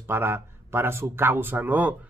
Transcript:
Para su causa, ¿no?